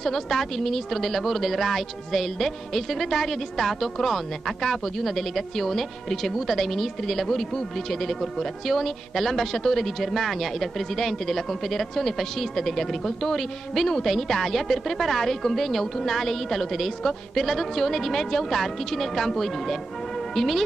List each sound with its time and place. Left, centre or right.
0.0 s speech: centre